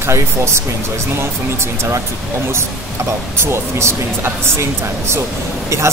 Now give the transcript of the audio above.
Carry four screens, or it's normal for me to interact with almost about two or three screens at the same time. So it has